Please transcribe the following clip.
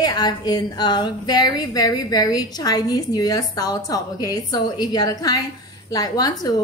I'm in a very, very, very Chinese New Year style top, okay? So if you're the kind like want to